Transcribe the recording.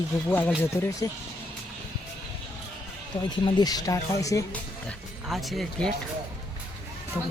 ગોપુ આગળ જતો રહેશે. તો અહીંથી મંદિર સ્ટાર્ટ થાય છે. આ છે ગેટ. તો.